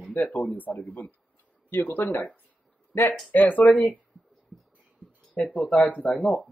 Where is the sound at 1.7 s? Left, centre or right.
Left.